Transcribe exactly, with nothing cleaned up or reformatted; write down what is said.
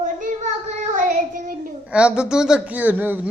করে বলেছে কিন্তু। হ্যাঁ, তো তুমি তো কি?